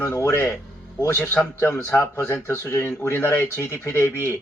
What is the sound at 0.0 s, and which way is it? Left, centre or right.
Speech, left.